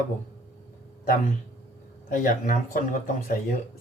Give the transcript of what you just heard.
ครับผม ตำ ถ้าอยากน้ำข้นก็ต้องใส่เยอะ